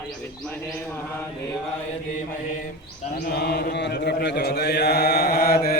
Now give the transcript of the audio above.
విద్మహే మహాదేవాయ ధీమహి తన్నో రుద్ర ప్రచోదయాత్.